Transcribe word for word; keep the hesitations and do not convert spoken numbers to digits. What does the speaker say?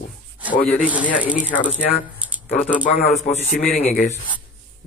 Oh, jadi sebenarnya ini seharusnya kalau terbang harus posisi miring ya guys.